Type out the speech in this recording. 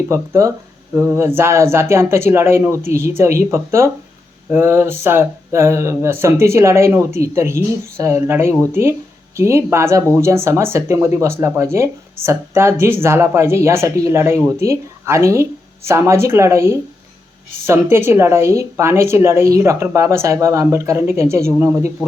फक्त जातीअंताची लढाई नव्हती, ही फक्त समतेची लढाई नव्हती, तर ही लढाई होती की माझा बहुजन समाज सत्तेमध्ये बसला पाहिजे, सत्ताधीश झाला पाहिजे, यासाठी ही लढाई होती. आणि सामाजिक लढाई, समतेची लढाई, पाण्याची लढाई ही डॉक्टर बाबासाहेब आंबेडकरांनी त्यांच्या जीवनामध्ये पूर्ण.